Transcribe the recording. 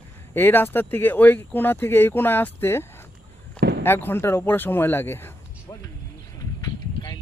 এই রাস্তার থেকে ওই কোণা থেকে এই কোণায় আসতে 1 ঘন্টার ওপরে সময় লাগে।